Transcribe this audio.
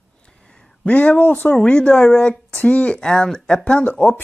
We have also redirect T and append.